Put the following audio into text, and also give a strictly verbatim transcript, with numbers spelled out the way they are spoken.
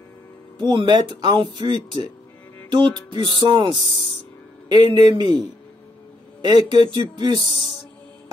Pour mettre en fuite toute puissance ennemie et que tu puisses.